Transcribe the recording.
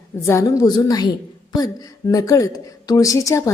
जाणून बुजून नाही, पण नकळत तुळशीच्या.